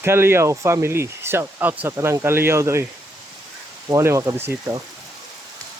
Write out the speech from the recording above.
Kaliyaw family. Shout out sa tanang Kaliyaw diri. Mo ni mga kabisita, oh.